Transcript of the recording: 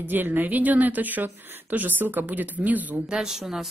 Отдельное видео на этот счет, тоже ссылка будет внизу. Дальше у нас